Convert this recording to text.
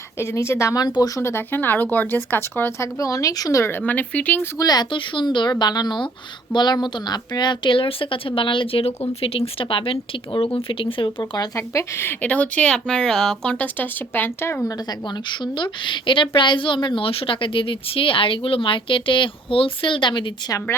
এই যে নিচে দামান পোর্শনটা দেখেন, আরও গর্জিয়াস কাজ করা থাকবে, অনেক সুন্দর। মানে ফিটিংসগুলো এত সুন্দর বানানো বলার মতো না। আপনারা টেলার্সের কাছে বানালে যেরকম ফিটিংসটা পাবেন ঠিক ওরকম ফিটিংসের উপর করা থাকবে। এটা হচ্ছে আপনার কন্ট্রাস্ট আসছে প্যান্টটা, আর ওড়নাটা থাকবে অনেক সুন্দর। এটার প্রাইসও আমরা 900 টাকা দিয়ে দিচ্ছি। আর এগুলো মার্কেটে হোলসেল দামে দিচ্ছি আমরা।